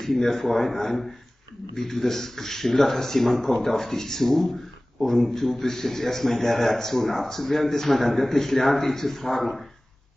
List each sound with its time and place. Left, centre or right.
0.0 s a man's voice: centre